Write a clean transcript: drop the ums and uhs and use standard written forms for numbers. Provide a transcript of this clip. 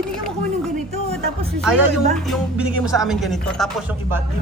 Binigyan mo kami ng ganito, tapos yung Ay, sa'yo, iba. yung binigay mo sa amin ganito, tapos yung iba,